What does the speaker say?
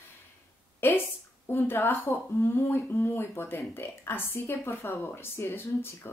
Es un trabajo muy, muy potente, así que por favor, si eres un chico